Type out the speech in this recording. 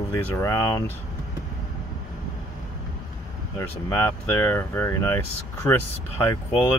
Move these around. There's a map there, very nice, crisp, high quality.